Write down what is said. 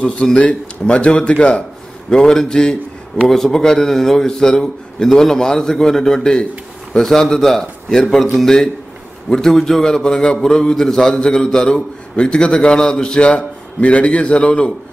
వస్తుంది. మధ్యవర్తిగా వ్యవహరించి ఒక శుభకార్యాన్ని నిర్వహిస్తారు. ఇందువల్ల మానసికమైనటువంటి ప్రశాంతత ఏర్పడుతుంది. వృత్తి ఉద్యోగాల పరంగా పురోభివృద్ధిని సాధించగలుగుతారు. వ్యక్తిగత కారణాల దృష్ట్యా మీరు అడిగే సెలవులు